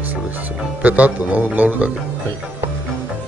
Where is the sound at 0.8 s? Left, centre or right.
Right.